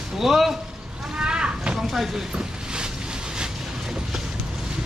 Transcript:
有哦。装袋子。